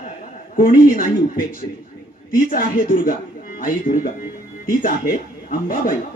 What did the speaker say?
कोणीही नाही उपेक्षित. तीच आहे दुर्गा, आई दुर्गा, तीच आहे अंबाबाई.